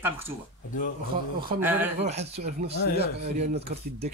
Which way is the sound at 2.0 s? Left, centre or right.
Centre.